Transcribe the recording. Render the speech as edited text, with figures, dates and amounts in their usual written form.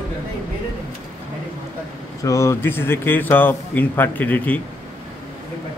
So this is a case of infertility.